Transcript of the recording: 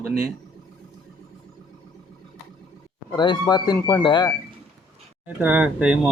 ಬನ್ನಿ. ರೈಸ್ ಬಾತ್ ತಿನ್ಕೊಂಡೆ. ಸ್ನೇಹಿತರೆ, ಟೈಮು.